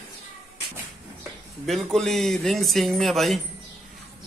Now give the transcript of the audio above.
बिल्कुल ही रिंग सींग में है भाई।